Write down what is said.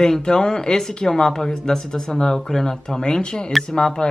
Bem, então esse aqui é o mapa da situação da Ucrânia atualmente. Esse mapa